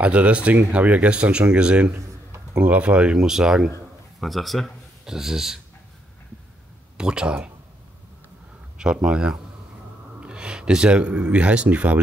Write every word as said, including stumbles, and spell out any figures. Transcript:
Also das Ding habe ich ja gestern schon gesehen. Und Rafa, ich muss sagen, Was sagst du? Das ist brutal. Schaut mal her. Das ist ja, wie heißt denn die Farbe?